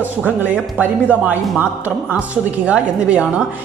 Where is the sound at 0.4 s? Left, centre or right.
Right.